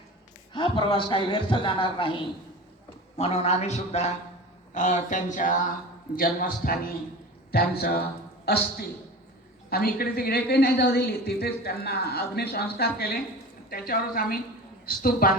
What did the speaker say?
हा प्रवास काही व्यर्थ जाणार नाही. म्हणून आम्ही सुद्धा त्यांच्या जन्मस्थानी त्यांचं अस्थि आम्ही इकडे तिकडे काही नाही जाऊ दिली, तिथेच त्यांना अग्निसंस्कार केले, त्याच्यावरच आम्ही स्तूप बांधला.